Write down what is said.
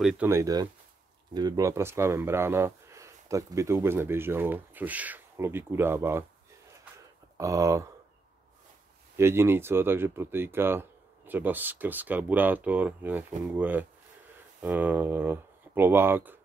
To nejde. Kdyby byla prasklá membrána, tak by to vůbec neběželo, což logiku dává. A jediný co, takže protejka třeba skrz karburátor, že nefunguje, plovák.